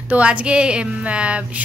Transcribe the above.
তো আজকে।